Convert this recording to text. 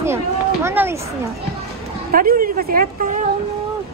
Mana listnya? Tadi udah dikasih Eta, Allah.